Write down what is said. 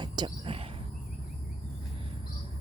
Sekejap.